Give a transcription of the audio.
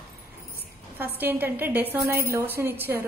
First ఏంటంటే desonide lotion ఇచ్చారు.